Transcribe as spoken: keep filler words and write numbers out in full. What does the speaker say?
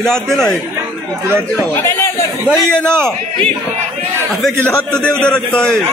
गिलास देना, एक गिलास देना। नहीं है ना, अबे गिलास तो दे, उधर रखता है।